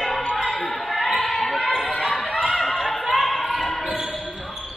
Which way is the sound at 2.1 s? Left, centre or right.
Left.